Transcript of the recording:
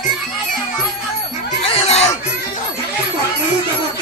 ไอ้อะไร ไม่รู้จะ